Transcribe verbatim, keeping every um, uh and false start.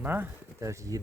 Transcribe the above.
Теж їде.